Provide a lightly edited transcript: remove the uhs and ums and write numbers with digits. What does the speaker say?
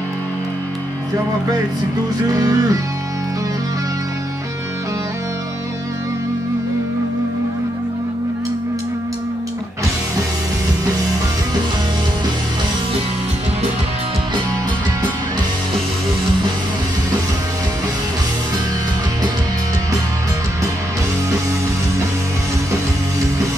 Siamo a pezzi, tusi!